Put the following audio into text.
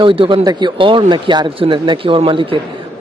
ওই দোকানটা কি ওর নাকি আরেকজনের নাকি ওর মালিকের?